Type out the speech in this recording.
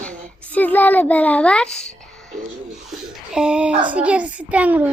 Sizlerle beraber Sigara Stenger.